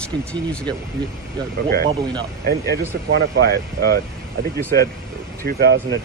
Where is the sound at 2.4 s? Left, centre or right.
Right.